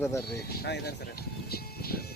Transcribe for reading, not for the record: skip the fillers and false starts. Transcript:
ಅದಾರ ರೀ? ಹಾಂ, ಇದಾರೆ ಸರ್.